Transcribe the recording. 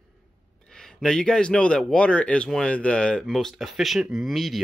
Now you guys know that water is one of the most efficient